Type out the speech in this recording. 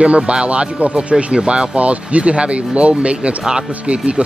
Biological filtration, your biofalls. You could have a low maintenance aquascape